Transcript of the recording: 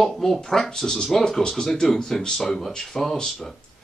More practice as well, of course, because they're doing things so much faster.